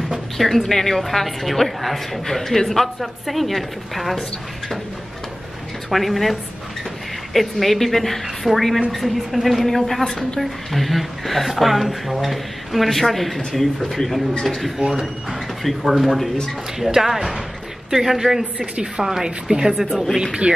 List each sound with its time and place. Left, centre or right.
0.4 s a woman's voice: centre
5.9 s a woman's voice: centre
7.3 s a woman's voice: centre
14.8 s a woman's voice: centre
19.9 s a woman's voice: centre
20.5 s speech: right